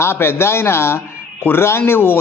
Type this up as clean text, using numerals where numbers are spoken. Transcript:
ఆ పెద్ద ఆయన కుర్రాణ్ణి ఓ